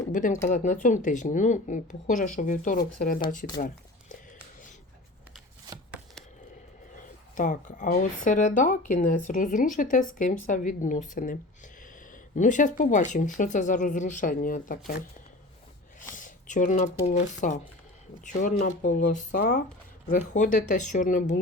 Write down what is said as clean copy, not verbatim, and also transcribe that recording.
Будемо казати, на цьому тижні. Ну, похоже, що вівторок, середа, четвер. Так, а от середа, кінець, розрушите з кимось відносини. Ну, зараз побачимо, що це за розрушення таке. Чорна полоса. Чорна полоса. Виходите з чорної.